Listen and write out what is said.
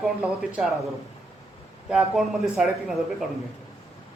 अकाउंटला होते 4000 रुपये, त्या अकाउंटमध्ये 3500 रुपये काढून घेतले.